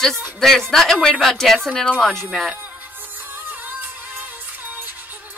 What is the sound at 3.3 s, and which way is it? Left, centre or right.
Music, right.